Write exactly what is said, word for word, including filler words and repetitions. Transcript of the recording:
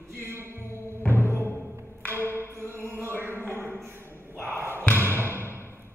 지고 복든 얼굴 추하고.